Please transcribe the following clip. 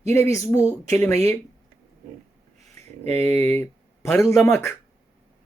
Yine biz bu kelimeyi parıldamak.